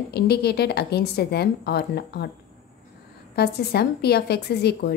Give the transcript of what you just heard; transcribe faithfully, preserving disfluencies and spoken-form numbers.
Indicated against them or not. First sum, p of x is equal.